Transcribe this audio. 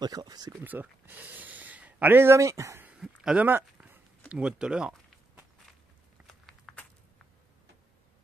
Pas grave, c'est comme ça. Allez les amis, à demain. Ou à tout à l'heure.